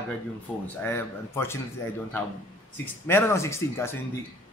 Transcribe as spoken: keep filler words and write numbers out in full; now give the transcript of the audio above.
Yung phones. I have, unfortunately, I don't have six, meron akong sixteen kaso hindi.